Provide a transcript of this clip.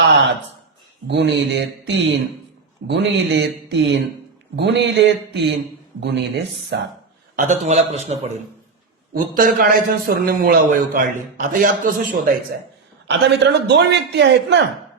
5 गुणिले 3 गुणिले 3 गुणिले 3 गुणिले 7. आता तुम्हाला प्रश्न पडेल, उत्तर काढायचं आणि सरने मूळ अवयव काढले, आता यात कसं शोधायचं आहे? आता मित्रांनो, दोन व्यक्ती आहेत ना.